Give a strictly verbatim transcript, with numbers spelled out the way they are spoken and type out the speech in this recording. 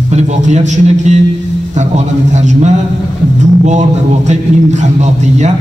ولی واقعیتش اینه که در عالم ترجمه دو بار در واقع این خلاقیت.